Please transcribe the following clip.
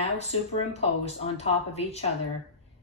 Now superimposed on top of each other.